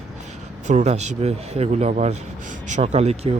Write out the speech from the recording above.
Fruit আসবে, এগুলো আবার সকালে কেউ।